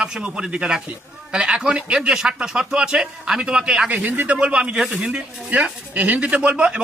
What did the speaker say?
সবসময় উপরের দিকে রাখি। তাহলে এখন এর যে 7টা শর্ত আছে, আমি তোমাকে আগে হিন্দিতে বলবো, আমি যেহেতু হিন্দিতে বলবো। এবং